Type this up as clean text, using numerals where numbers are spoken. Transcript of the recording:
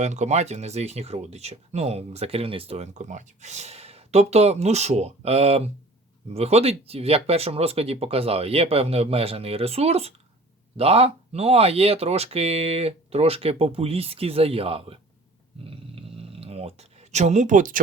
Воєнкоматів, не за їхніх родичів. Ну, за керівництво воєнкоматів. Тобто, ну що, виходить, як в першому розкладі показав, є певний обмежений ресурс, да? Ну, а є трошки, трошки популістські заяви. От. Чому?